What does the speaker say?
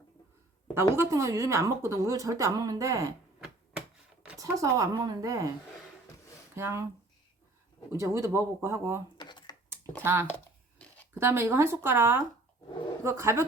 나 우유 같은 거 요즘에 안 먹거든. 우유 절대 안 먹는데 차서 안 먹는데 그냥 이제 우유도 먹어볼까 하고. 자, 그 다음에 이거 한 숟가락. 이거 가볍게.